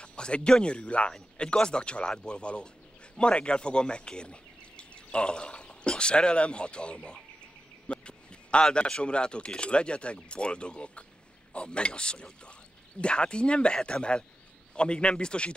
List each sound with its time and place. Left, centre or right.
0.0 s speech: left
7.9 s a sound: left
8.8 s speech: left
14.8 s speech: left